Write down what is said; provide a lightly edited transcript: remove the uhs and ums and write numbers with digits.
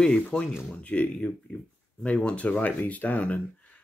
Really poignant ones. You may want to write these down and